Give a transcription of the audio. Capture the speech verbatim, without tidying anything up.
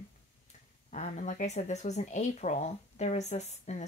Um, and like I said, this was in April. There was this in the